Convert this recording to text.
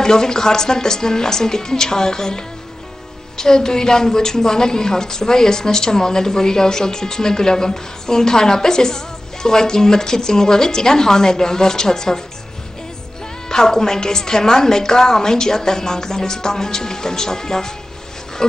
Լյովին կհարցնեմ, տեսնեմ, ասենք, էդ ինչ ա եղել։ Չէ, դու իրան ոչ մի բան էլ մի հարցրու, հա, ես նես չեմ անելու, որ իրա ուշադրությունը գրավեմ։ Ու ընդհանրապես ես ուղղակի իմ մտքից, իմ ուղեղից իրան հանելու եմ, վերջացավ։ Փակում ենք այս թեման, մեկը ամեն ինչ իրա տեղն ա ընկնելու, ես այդ ամեն ինչը գիտեմ շատ լավ։ Ու